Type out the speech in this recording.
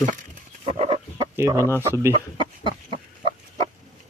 І вона собі.